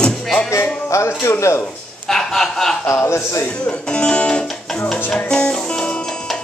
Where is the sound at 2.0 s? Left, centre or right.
Centre.